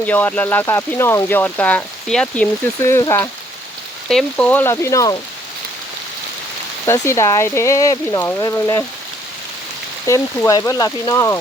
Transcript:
หยอดแล้วล่ะค่ะพี่น้องหยอดกะเสียถิ่มซื่อๆค่ะ เต็มโป๊ะแล้วพี่น้อง แต่สิได้เด้พี่น้องเอ้ยเบิ่งแหน่ เต็มถ้วยเบิดละพี่น้อง